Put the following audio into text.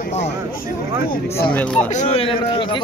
بسم الله.